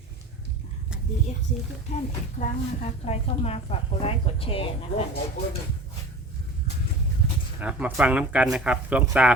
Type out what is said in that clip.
สวัสดี FC ทุกท่านอีกครั้งนะคะ ใครเข้ามาฝากกดไลค์กดแชร์นะคะ อ่ะมาฟังน้ำกันนะครับหลวงตา